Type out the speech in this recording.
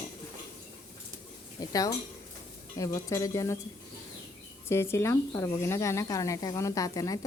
এটাও এবছরের জন্য চেয়েছিলাম, পারবো কিনা জানি না, কারণ এটা এখনও দাঁতে নাই তো।